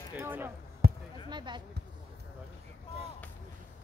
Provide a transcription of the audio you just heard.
No. That's my bad.